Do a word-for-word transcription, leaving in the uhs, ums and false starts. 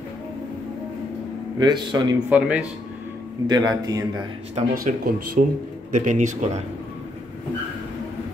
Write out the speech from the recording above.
¿Ves? Son informes de la tienda. Estamos en Consum de Peníscola.